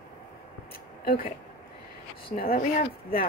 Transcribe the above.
Okay, so now that we have that.